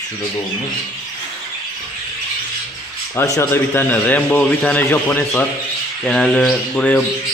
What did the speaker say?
Şurada dolmuş. Aşağıda bir tane Rainbow, bir tane Japones var. Genelde buraya.